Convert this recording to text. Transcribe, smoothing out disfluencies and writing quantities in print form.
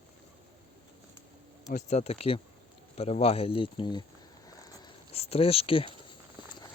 Ось це такі переваги літньої стрижки.